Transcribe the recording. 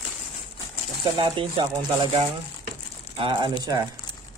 Buksan natin siya kung talagang ano siya.